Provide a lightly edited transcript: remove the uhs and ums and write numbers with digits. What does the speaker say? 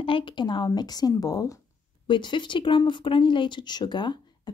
Egg in our mixing bowl with 50 grams of granulated sugar, a